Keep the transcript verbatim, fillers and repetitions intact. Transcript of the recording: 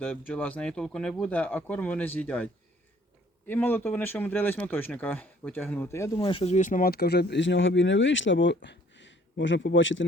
Бджола з неї толку не буде, а корм вони з'їдять. І мало того, вони ще умудрились маточника потягнути. Я думаю, що, звісно, матка вже з нього б і не вийшла, бо можна побачити.